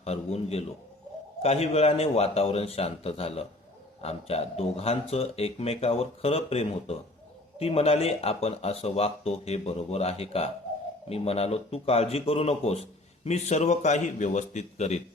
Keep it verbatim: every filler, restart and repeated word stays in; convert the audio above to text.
हरवून गेलो. काही वेळाने वातावरण शांत झालं. आमच्या दोघांचं एकमेकावर खरं प्रेम होतं. ती म्हणाली, आपण असं वागतो हे बरोबर आहे का? मी म्हणालो, तू काळजी करू नकोस, मी सर्व काही व्यवस्थित करीन.